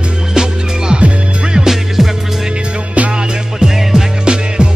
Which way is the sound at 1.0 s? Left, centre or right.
Right.